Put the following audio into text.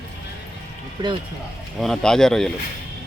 ఇప్పుడే వచ్చింది. అవునా, తాజా రొయ్యలు.